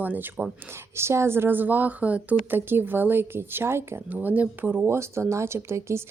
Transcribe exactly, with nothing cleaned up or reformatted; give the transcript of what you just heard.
Сонечко. Ще з розваг е, тут такі великі чайки, ну вони просто начебто якісь.